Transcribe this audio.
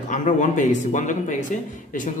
আমরা 1 পেয়ে গেছি, 1 যখন পেয়ে গেছি এই সংখ্যা।